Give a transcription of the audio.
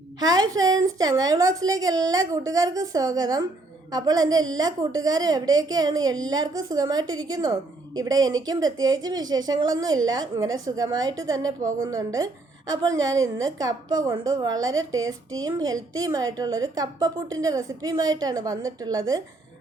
Hi friends, ചങ്ങായി വ്ളോഗ്സിലേക്ക് എല്ലാ കൂട്ടുകാർക്കും സ്വാഗതം. അപ്പോൾ എന്റെ എല്ലാ കൂട്ടുകാരും എവിടെയൊക്കെയാണ്? എല്ലാവർക്കും സുഖമായിട്ടിരിക്കുന്നു. ഇവിടെ എനിക്കും പ്രത്യേകിച്ച് വിശേഷങ്ങളൊന്നുമില്ല, ഇങ്ങനെ സുഖമായിട്ട് തന്നെ പോകുന്നുണ്ട്. അപ്പോൾ ഞാൻ ഇന്ന് കപ്പ കൊണ്ട് വളരെ ടേസ്റ്റിയും ഹെൽത്തിയുമായിട്ടുള്ളൊരു കപ്പപ്പുട്ടിന്റെ റെസിപ്പിയുമായിട്ടാണ് വന്നിട്ടുള്ളത്.